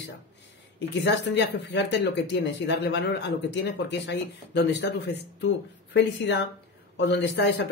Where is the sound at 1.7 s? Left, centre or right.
Left.